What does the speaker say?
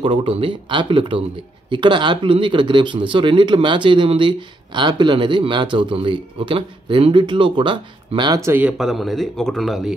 ఇక్కడ ఒకటి ఉంది, యాపిల్ ఒకటి ఉంది. ఇక్కడ యాపిల్ ఉంది, ఇక్కడ గ్రేప్స్ ఉంది. సో రెండిట్లో మ్యాచ్ అయ్యేది ఏముంది? యాపిల్ అనేది మ్యాచ్ అవుతుంది. ఓకేనా? రెండిట్లో కూడా మ్యాచ్ అయ్యే పదం అనేది ఒకటి ఉండాలి.